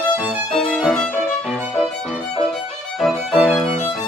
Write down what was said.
(no speech)